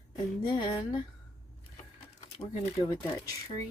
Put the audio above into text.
And then we're going to go with that tree.